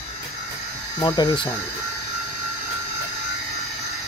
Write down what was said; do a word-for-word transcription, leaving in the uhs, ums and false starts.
Motor is on.